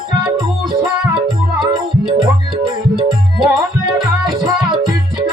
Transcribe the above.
কালুসা পুরাও ভক্তের মনের আশা।